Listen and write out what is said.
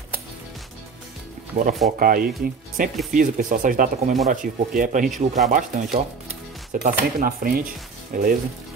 Bora focar aí que sempre fiz, pessoal, essas datas comemorativas, porque é pra gente lucrar bastante, ó. Você tá sempre na frente, beleza?